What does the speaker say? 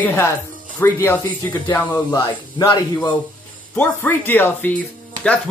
It has free DLCs you could download like Not a Hero. For free DLCs, that's